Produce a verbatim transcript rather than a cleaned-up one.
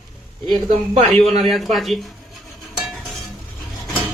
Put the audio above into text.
एकदम भारी होणार आहे आज भाजी.